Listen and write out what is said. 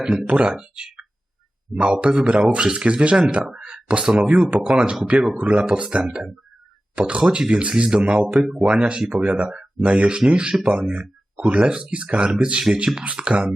Mógł poradzić. Małpy wybrały wszystkie zwierzęta. Postanowiły pokonać głupiego króla podstępem. Podchodzi więc lis do małpy, kłania się i powiada: Najjaśniejszy panie, królewski skarbiec świeci pustkami.